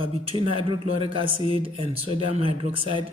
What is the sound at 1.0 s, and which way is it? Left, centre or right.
Speech, centre.